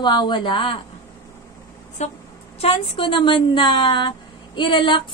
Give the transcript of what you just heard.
Nawawala. So, chance ko naman na i-relax.